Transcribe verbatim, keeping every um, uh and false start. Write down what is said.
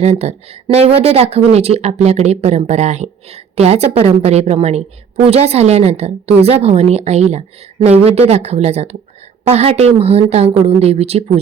नंतर नैवेद्य दाखवण्याची आपल्याकडे परंपरा आहे. त्याच परंपरेप्रमाणे पूजा झाल्यानंतर तुळजाभवानी आईला नैवेद्य दाखवला जातो. पहाटे महंतांकडून देवीची पूजा.